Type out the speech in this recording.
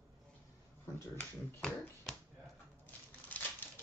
Hunter Shinkaruk.